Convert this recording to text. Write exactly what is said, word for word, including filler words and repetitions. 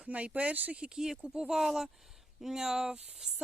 Найперших, які я купувала в.